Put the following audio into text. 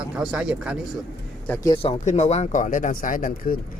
เท้าซ้ายเหยียบคลัตช์ให้สุด จากเกียร์ 2 ขึ้นมาว่างก่อนและดันซ้ายดันขึ้น